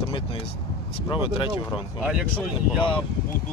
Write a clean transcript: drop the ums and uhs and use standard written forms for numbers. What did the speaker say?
Митної справи третього ранку. А якщо я буду.